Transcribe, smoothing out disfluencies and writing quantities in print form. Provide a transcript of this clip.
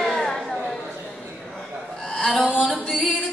I don't wanna be the